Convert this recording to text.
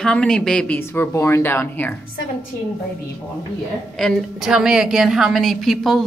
How many babies were born down here? 17 baby born here. And tell me again how many people